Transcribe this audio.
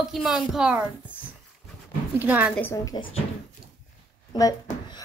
Pokemon cards. We cannot have this one because it's cheating. But.